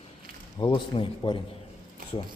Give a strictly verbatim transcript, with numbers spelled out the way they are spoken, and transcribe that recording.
Голосний парень. Все.